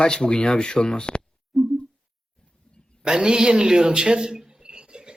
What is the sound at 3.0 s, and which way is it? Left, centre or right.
Speech, right.